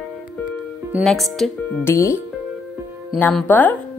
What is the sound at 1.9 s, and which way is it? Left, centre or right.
Speech, left.